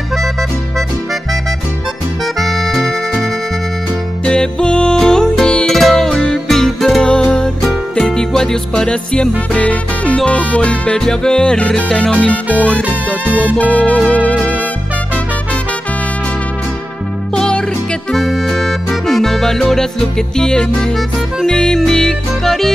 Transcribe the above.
Te voy a olvidar, te digo adiós para siempre, no volveré a verte, no me importa tu amor. Porque tú no valoras lo que tienes, ni mi cariño.